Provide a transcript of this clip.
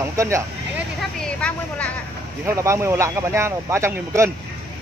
Một cân nhỉ? Anh ơi, thịt hấp thì 30 một lạng ạ. Thịt hấp là 30 một lạng các bạn nhá, 300.000 một cân.